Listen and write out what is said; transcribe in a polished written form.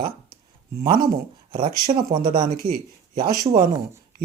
మనము రక్షణ పొందడానికి యాషువాను.